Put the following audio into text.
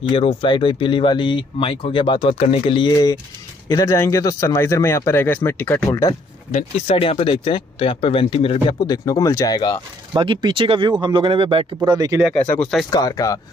ये roof light वही पीली वाली, माइक हो गया बात बात करने के लिए। इधर जाएंगे तो सनवाइजर में यहाँ पे रहेगा इसमें ticket holder. Then इस साइड यहाँ पे देखते हैं तो यहाँ पे वेंटी मिरर भी आपको देखने को मिल जाएगा। बाकी पीछे का व्यू हम लोगों ने भी बैठ के पूरा देख लिया कैसा कुछ था इस कार का।